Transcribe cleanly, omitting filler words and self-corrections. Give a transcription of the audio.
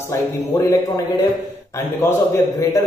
Slightly more electronegative, and because of their greater